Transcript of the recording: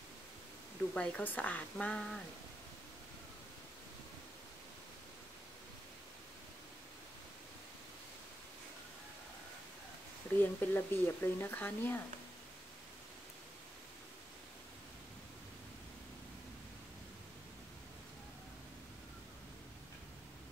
ดูไบเขาสะอาดมาก เรียงเป็นระเบียบเลยนะคะเนี่ย